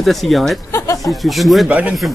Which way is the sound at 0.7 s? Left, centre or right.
Left.